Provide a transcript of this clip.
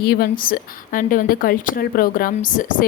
Events and வந்து cultural programs.